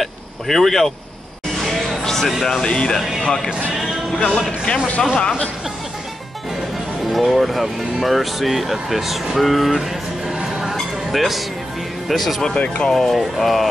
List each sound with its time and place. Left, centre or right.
0.0 s a sound: centre
1.8 s music: centre
2.4 s speech: centre
4.2 s speech: left
7.1 s speech: centre
10.3 s a sound: centre
12.1 s speech: centre
12.5 s speech: left
12.9 s speech: centre